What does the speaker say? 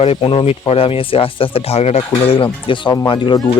15 minute পরে আমি এসে আস্তে আস্তে ঢাকনাটা খুলে দেখলাম যে সব মাছগুলো ডুবে।